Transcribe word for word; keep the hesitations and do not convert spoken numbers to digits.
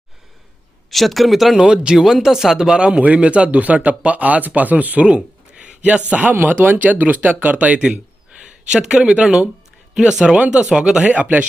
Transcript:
शेतकरी मित्रांनो, जिवंत सातबारा मोहिमेचा दुसरा टप्पा आजपासून सुरू. या सहा महत्त्वाच्या दुरुस्त्या करता येतील. शेतकरी मित्रांनो, तुमच्या सर्वांचं स्वागत आहे आपल्या.